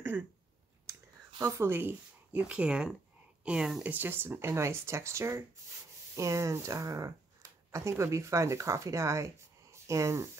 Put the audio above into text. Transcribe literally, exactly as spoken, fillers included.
Hopefully you can. And it's just a, a nice texture. And uh, I think it would be fun to coffee dye. And